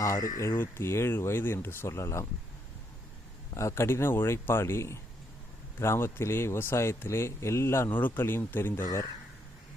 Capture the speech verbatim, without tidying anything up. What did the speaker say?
ஆறு எழுபத்தி ஏழு வயது என்று சொல்லலாம். கடின உழைப்பாளி, கிராமத்திலே விவசாயத்திலே எல்லா நுணுக்கங்களையும் தெரிந்தவர்.